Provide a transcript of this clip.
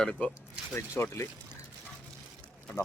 ഇപ്പോൾ സ്ലിംഗ് ഷോട്ടിൽ കണ്ടോ.